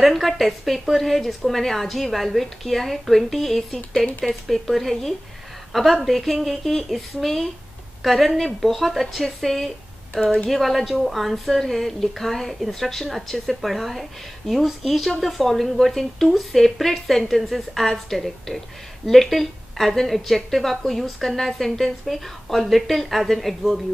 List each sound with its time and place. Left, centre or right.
0.0 s a woman's voice: centre
4.0 s speech: centre
4.5 s a woman's voice: centre